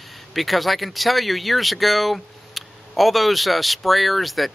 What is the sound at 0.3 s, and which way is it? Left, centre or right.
Speech, centre.